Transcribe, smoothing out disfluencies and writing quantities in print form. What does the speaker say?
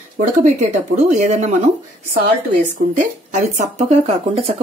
ఉడకబెట్టేటప్పుడు ఏదన్నా మనం సాల్ట్ వేసుకుంటే అవి చప్పగా కాకుండా చక్కగా.